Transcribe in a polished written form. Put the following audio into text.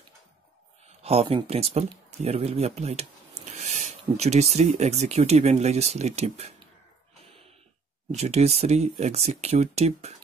Halving principle here will be applied. Judiciary, executive and legislative. Judiciary, executive.